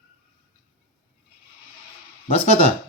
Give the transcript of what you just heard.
Bas kata?